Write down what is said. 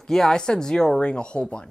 Yeah, I said Zero Ring a whole bunch.